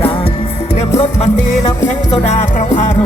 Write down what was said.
ดื่มรสมันดีน้ำแข็งโซดาเคล้าอารมณ์